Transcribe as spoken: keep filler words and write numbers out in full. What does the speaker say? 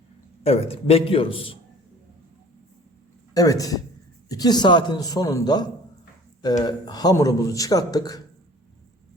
Evet, bekliyoruz. Evet, iki saatin sonunda e, hamurumuzu çıkarttık.